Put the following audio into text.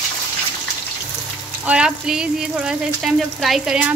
और आप प्लीज़ ये थोड़ा सा इस टाइम जब फ्राई करें आप।